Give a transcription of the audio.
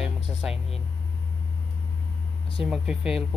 Magsa-sign in. Kasi magfe-fail po.